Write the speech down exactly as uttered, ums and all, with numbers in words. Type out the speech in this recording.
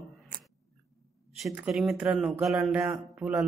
शेतकरी मित्रांनो, गलांडा फुलाला.